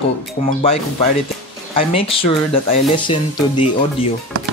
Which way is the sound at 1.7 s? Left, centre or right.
Centre.